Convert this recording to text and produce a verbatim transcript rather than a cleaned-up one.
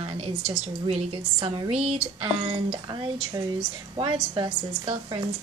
Is just a really good summer read, and I chose Wives versus. Girlfriends.